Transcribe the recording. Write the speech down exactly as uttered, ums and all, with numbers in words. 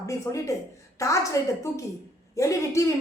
அப்படின்னு சொல்லிட்டு டார்ச் லைட்டை தூக்கி எல்இடி டிவி.